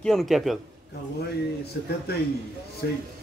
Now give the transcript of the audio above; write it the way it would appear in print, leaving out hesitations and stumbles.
Que ano que é, Pedro? Caloi 76.